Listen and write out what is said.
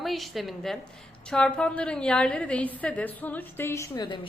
İşleminde çarpanların yerleri değişse de sonuç değişmiyor demiş.